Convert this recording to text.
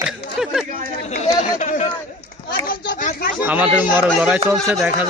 আমাদের মরগ লড়াই চলছে, দেখা।